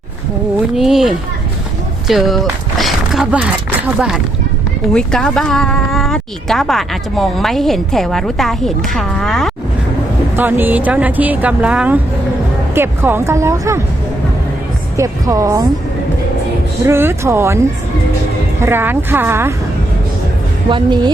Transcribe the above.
โอ้ยนี่ เจอ9 บาท9 บาท อุ้ย9 บาท อีก9 บาทอาจจะมองไม่เห็นแต่วารุตาเห็นค่ะ ตอนนี้เจ้าหน้าที่กำลังเก็บของกันแล้วค่ะ เก็บของรื้อถอนร้านค้า วันนี้